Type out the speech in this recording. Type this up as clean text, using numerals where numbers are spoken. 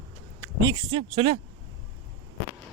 Niye küstün? Söyle.